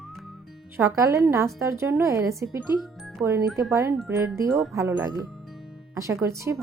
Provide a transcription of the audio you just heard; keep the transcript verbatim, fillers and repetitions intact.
সকালের নাস্তার জন্য এই রেসিপিটি করে নিতে পারেন, ব্রেড দিয়েও ভালো লাগে। আশা করছি।